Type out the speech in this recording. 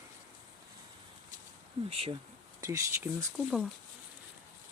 Ну що, трішечки наскубала.